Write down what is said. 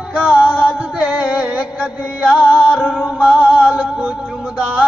کاغذ دے، کدی یار رومال کوں چمدا